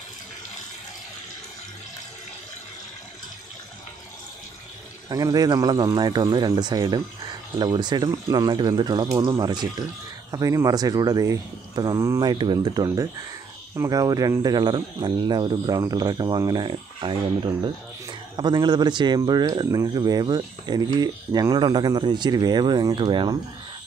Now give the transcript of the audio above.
അങ്ങനെ ദേ നമ്മൾ നന്നായിട്ടൊന്ന് രണ്ട് സൈഡും, അല്ല ഒരു സൈഡും നന്നായിട്ട് വെന്തിട്ടുണ്ട്. അപ്പോൾ ഒന്ന് മറിച്ചിട്ട്, അപ്പോൾ ഇനി മറു സൈഡ് കൂടെ ദേ ഇപ്പോൾ നന്നായിട്ട് വെന്തിട്ടുണ്ട്. നമുക്ക് ആ ഒരു രണ്ട് കളറും നല്ല ഒരു ബ്രൗൺ കളറൊക്കെ അങ്ങനെ ആയി വന്നിട്ടുണ്ട്. അപ്പോൾ നിങ്ങളിതുപോലെ ചെയ്യുമ്പോൾ നിങ്ങൾക്ക് വേവ്, എനിക്ക് ഞങ്ങളോട് ഉണ്ടാക്കാന്ന് പറഞ്ഞാൽ ഇച്ചിരി വേവ് ഞങ്ങൾക്ക് വേണം.